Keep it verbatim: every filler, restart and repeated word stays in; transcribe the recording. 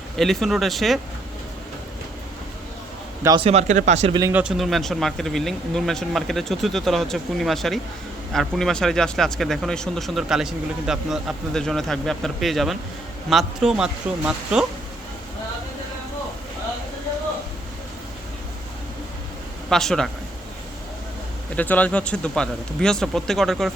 Elephant road এসে গাউসিয়া মার্কেটের পাশের বিল্ডিংটা হচ্ছে নূর ম্যানশন মার্কেটের বিল্ডিং। নূর ম্যানশন মার্কেটের চতুর্থ তলা হচ্ছে পূর্ণিমা শাড়ি। আর পূর্ণিমা শাড়ি যে আসলে আজকে দেখানো এই সুন্দর সুন্দর কালেকশনগুলো কিন্তু আপনার আপনাদের জন্য থাকবে, আপনারা পেয়ে যাবেন মাত্র মাত্র মাত্র পাঁচশো টাকায়। এটা চলে আসবে হচ্ছে দোপাট্টাটা। তো বৃহস্পতি প্রত্যেক অর্ডার করে।